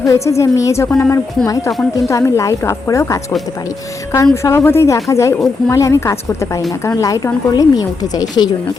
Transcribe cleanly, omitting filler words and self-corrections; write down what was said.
হয়েছে যে মেয়ে যখন আমার ঘুমায় তখন কিন্তু আমি লাইট অফ করেও কাজ করতে পারি, কারণ স্বভাবতই দেখা যায় ও ঘুমালে আমি কাজ করতে পারি না, কারণ লাইট অন করলে মেয়ে উঠে যায়, সেই জন্য।